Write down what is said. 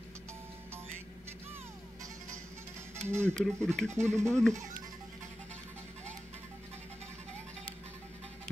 Uy, pero ¿por qué con una mano?